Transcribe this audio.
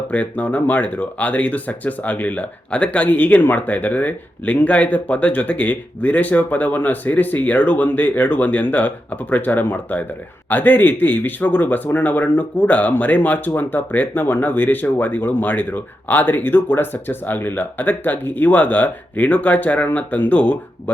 ಪ್ರಯತ್ನವನ್ನು ಮಾಡಿದರು. ಆದರೆ ಇದು ಸಕ್ಸಸ್ ಆಗಲಿಲ್ಲ. ಅದಕ್ಕಾಗಿ ಈಗೇನು ಮಾಡ್ತಾ ಇದ್ದಾರೆ, ಲಿಂಗಾಯತ ಪದ ಜೊತೆಗೆ ವೀರಶೈವ ಪದವನ್ನು ಸೇರಿಸಿ ಎರಡು ಒಂದೇ, ಎರಡು ಒಂದೇ ಅಂತ ಅಪಪ್ರಚಾರ ಮಾಡ್ತಾ ಇದ್ದಾರೆ. ಅದೇ ರೀತಿ ವಿಶ್ವಗುರು ಬಸವಣ್ಣನವರನ್ನು ಕೂಡ ಮರೆಮಾಚುವಂಥ ಪ್ರಯತ್ನವನ್ನು ವೀರಶೈವವಾದಿಗಳು ಮಾಡಿದರು. ಆದರೆ ಇದು ಕೂಡ ಸಕ್ಸಸ್ ಆಗಲಿಲ್ಲ. ಅದಕ್ಕಾಗಿ ಇವಾಗ ರೇಣುಕಾಚಾರ್ಯರನ್ನ ತಂದು.